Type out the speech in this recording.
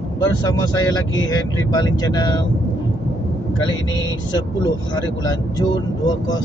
Bersama saya lagi Henry Baling Channel. Kali ini 10 hari bulan Jun.